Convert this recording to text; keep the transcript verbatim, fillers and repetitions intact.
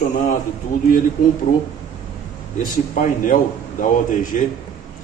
Tudo, e ele comprou esse painel da O D G.